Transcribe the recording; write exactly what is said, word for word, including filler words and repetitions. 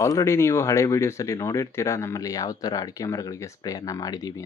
Already ನೀವು ಹಳೆ ವಿಡಿಯೋಸಲ್ಲಿ ನೋಡಿರ್ತೀರಾ ನಮ್ಮಲ್ಲಿ ಯಾವ ಥರ ಅಡಿಕೆ ಮರಗಳಿಗೆ ಸ್ಪ್ರೇಯನ್ನು ಮಾಡಿದ್ದೀವಿ.